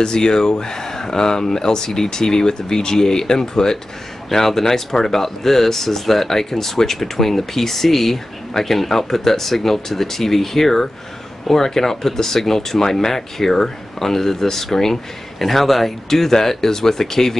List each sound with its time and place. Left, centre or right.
0.0 s speech: left